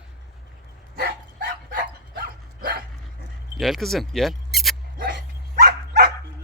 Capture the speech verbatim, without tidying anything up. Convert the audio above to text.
Gel kızım gel.